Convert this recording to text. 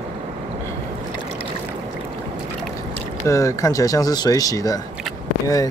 这看起来像是水洗的，因为。